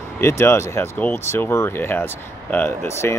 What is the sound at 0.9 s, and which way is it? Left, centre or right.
Speech, centre.